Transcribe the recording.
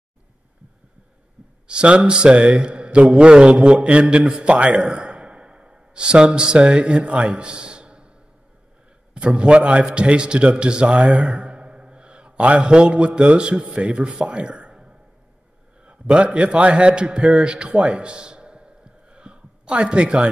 Some say the world will end in fire, some say in ice. From what I've tasted of desire, I hold with those who favor fire. But if I had to perish twice, I think I